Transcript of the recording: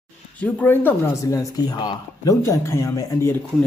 ယူကရိန်းသမ္မတဇီလန်စကီဟာလုပ်ကြံခံရမယ့်အန္တရာယ်တစ်ခုနဲ့